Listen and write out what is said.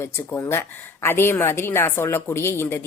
வச்சுக்கோங்க. அதே மாதிரி நான் சொல்லக்கூடிய இந்த